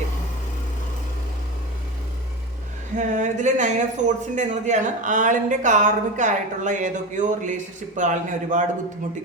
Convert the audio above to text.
ഇതിൽ nine of സോർഡ്സിന്റെ എനർജിയാണ്. ആളിന്റെ കാർമികമായിട്ടുള്ള ഏതൊക്കെയോ റിലേഷൻഷിപ്പ് ആളിനെ ഒരുപാട് ബുദ്ധിമുട്ടിക്കുന്നു.